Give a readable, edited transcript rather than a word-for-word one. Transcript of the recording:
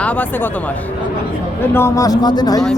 গাব আছে কত মাস? এই 9 মাস কদিন হয়েছে।